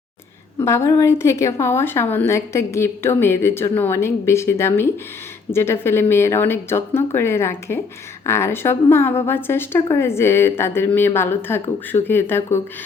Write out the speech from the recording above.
বাবার বাড়ি থেকে পাওয়া সামান্য একটা গিফটও মেয়েদের জন্য অনেক বেশি দামি, যেটা ফেলে মেয়েরা অনেক যত্ন করে রাখে। আর সব মা বাবা চেষ্টা করে যে তাদের মেয়ে ভালো থাকুক, সুখে থাকুক।